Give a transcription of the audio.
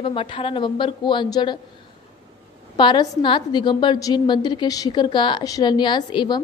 एवं 18 नवंबर को अंजड़ पारसनाथ दिगंबर जैन मंदिर के शिखर का शिलान्यास एवं